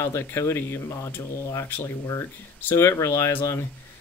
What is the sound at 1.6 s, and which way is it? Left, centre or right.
Speech, left.